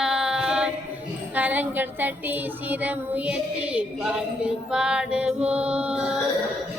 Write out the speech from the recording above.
கரங்கள் தட்டி சிரம் உயர்த்தி பாட்டு பாடுவோம்.